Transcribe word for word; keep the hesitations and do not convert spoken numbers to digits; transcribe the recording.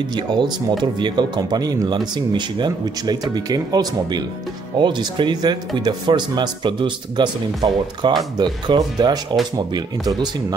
The Olds Motor Vehicle Company in Lansing, Michigan, which later became Oldsmobile. Olds is credited with the first mass-produced gasoline-powered car, the Curved Dash Oldsmobile, introduced in